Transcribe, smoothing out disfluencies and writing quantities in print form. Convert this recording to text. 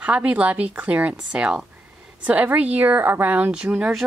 Hobby Lobby clearance sale. So every year around June or